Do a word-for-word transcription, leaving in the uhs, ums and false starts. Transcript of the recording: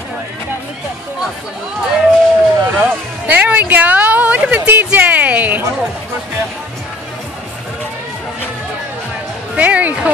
There we go. Look at the D J. Very cool.